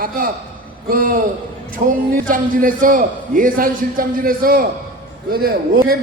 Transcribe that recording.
아까 그 총리장진에서 예산실장진에서 그.